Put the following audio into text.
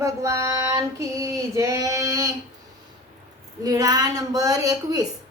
भगवान की जय. लीळा नंबर 21.